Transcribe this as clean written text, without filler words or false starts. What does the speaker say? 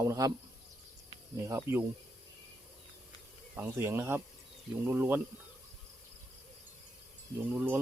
นะครับ นี่ครับ ยุง ฟังเสียงนะครับ ยุงล้วนๆยุงล้วนๆ